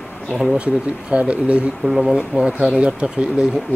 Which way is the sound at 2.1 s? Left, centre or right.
Centre.